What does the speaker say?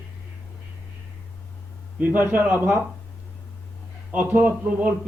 পিপাসার অভাব অথবা প্রবল।